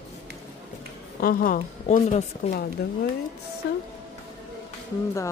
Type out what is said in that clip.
Ага, он раскладывается. Да.